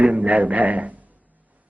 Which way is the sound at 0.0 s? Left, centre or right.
Right.